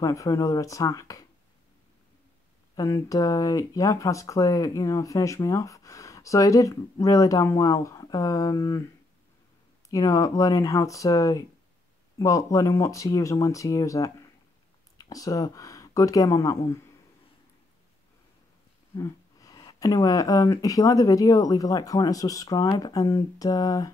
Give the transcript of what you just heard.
Went for another attack. And yeah, practically, you know, finished me off. So he did really damn well. You know, learning how to, well, learning what to use and when to use it. So, good game on that one. Yeah. Anyway, if you like the video, leave a like, comment and subscribe, and